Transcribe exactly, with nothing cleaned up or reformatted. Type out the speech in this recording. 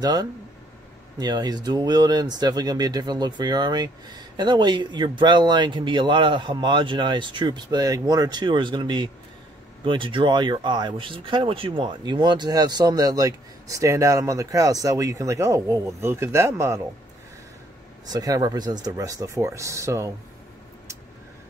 Done. You know, he's dual wielding. It's definitely gonna be a different look for your army. And that way your battle line can be a lot of homogenized troops, but like one or two is gonna be going to draw your eye, which is kind of what you want. You want to have some that like stand out among the crowd, so that way you can like, oh, well, look at that model. So it kind of represents the rest of the force. So.